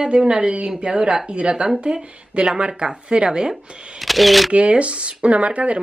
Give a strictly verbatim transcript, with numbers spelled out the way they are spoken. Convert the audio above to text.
De una limpiadora hidratante de la marca CeraVe, eh, que es una marca de